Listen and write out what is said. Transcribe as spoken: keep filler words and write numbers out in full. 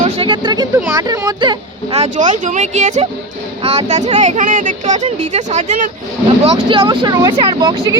তো সেক্ষেত্রে কিন্তু মাঠের মধ্যে আহ, জল জমে গিয়েছে। আর তাছাড়া এখানে দেখতে পাচ্ছেন ডিজে সার্জেনের বক্সটি অবশ্য রয়েছে, আর বক্সটি।